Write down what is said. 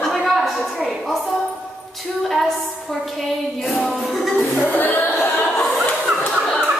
Oh my gosh, it's great. Also, 2S porque yo.